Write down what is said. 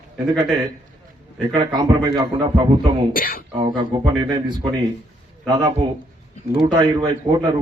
ఎందుకంటే ఎక్కడ కాంప్రమైజ్ కాకుండా ప్రభుత్వము ఒక గొప్ప నిర్ణయం తీసుకొని దాదాపు 120 కోట్ల.